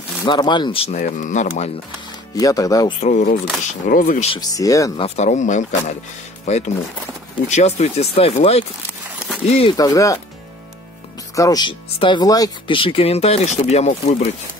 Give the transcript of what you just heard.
Нормально, наверное, нормально. Я тогда устрою розыгрыш. Розыгрыши все на втором моем канале. Поэтому участвуйте, ставь лайк. И тогда, короче, ставь лайк, пиши комментарий, чтобы я мог выбрать.